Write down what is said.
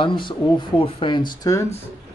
Runs, all four fans turns.